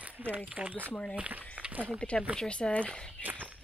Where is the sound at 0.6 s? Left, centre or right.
Right.